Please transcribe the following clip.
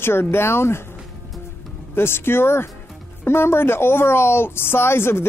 Down the skewer. Remember, the overall size of